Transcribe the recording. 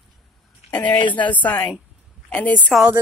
And there is no sign. And they call